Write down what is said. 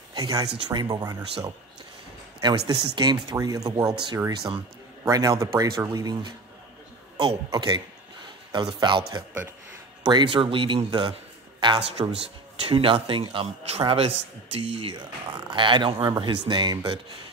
Hey guys, it's Rainbow Runner. So, anyways, this is game 3 of the World Series. Right now the Braves are leading. Oh, okay. That was a foul tip, but Braves are leading the Astros 2-0. Travis D, I don't remember his name, but